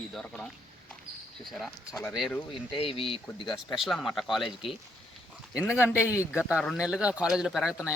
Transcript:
దొరకడం చూసారా, చాలా రేరు. అంటే ఇవి కొద్దిగా స్పెషల్ అనమాట కాలేజీకి. ఎందుకంటే ఈ గత 2 నెలలుగా కాలేజీలో పెరుగుతున్నాయి.